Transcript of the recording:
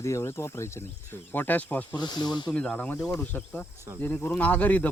यावेळेस वापरायचे नाही. Potash phosphorus level तुम्ही झाडामध्ये वाढू शकता, जेणेकरून आगारी.